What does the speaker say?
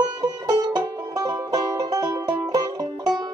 (no speech)